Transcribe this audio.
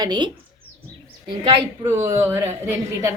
అని ఇంకా ఇప్పుడు 2 లీటర్.